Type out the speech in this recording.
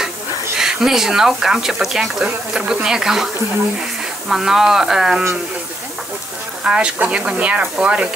Nežinau, kam čia pakenktų, turbūt niekam. Manau, aišku, jeigu nėra poreikio.